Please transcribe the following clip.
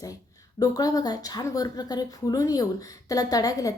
आहे. ढोकळा बघा छान वर प्रकारे फुलून येऊन त्याला तडा गेला.